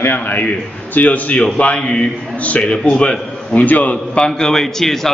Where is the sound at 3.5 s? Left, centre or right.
Left.